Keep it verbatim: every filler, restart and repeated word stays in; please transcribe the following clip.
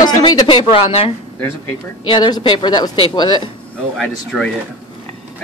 Supposed to read the paper on there. There's a paper? Yeah, there's a paper that was taped with it. Oh, I destroyed it.